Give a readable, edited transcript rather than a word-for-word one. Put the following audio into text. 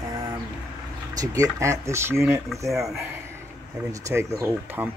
to get at this unit without having to take the whole pump.